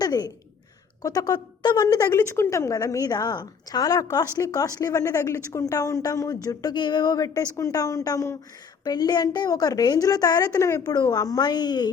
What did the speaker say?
ఉంటుంది. కొత్త కొత్తవన్నీ తగిలించుకుంటాం కదా మీద, చాలా కాస్ట్లీ కాస్ట్లీవన్నీ తగిలించుకుంటూ ఉంటాము. జుట్టుకి ఏవేవో పెట్టేసుకుంటూ ఉంటాము. పెళ్ళి అంటే ఒక రేంజ్లో తయారవుతున్నాం ఇప్పుడు. అమ్మాయి.